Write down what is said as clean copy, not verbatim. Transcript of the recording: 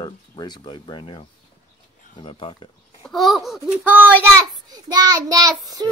Razor blade, brand new, in my pocket. Oh no, that's.